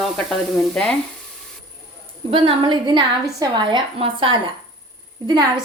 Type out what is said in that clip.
നോക്കട്ടെ ഒരു മിനിറ്റ്. ഇപ്പം നമ്മൾ ഇതിനാവശ്യമായ മസാല.